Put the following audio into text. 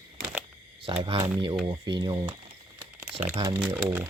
สายพานมีโอฟีโน สายพานมีโอ